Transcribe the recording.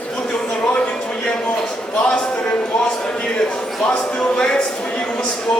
Бути в народі Твоєму пастирем, Господі, пасти овець Твоїх, Господь.